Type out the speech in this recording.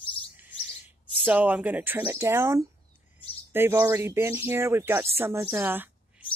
So I'm going to trim it down. They've already been here. We've got some of the